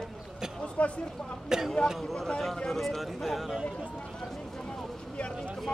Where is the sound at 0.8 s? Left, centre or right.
Left.